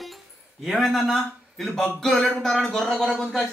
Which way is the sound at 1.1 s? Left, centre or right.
Centre.